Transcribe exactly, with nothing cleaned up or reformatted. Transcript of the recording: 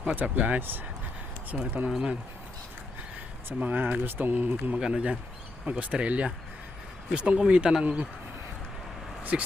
What's up, guys? So ito na naman sa mga gustong mag ano dyan, mag Australia. Gustong kumita ng.